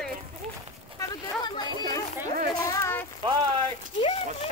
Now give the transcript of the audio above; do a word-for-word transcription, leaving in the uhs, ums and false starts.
Have a good one, ladies. Bye. Bye.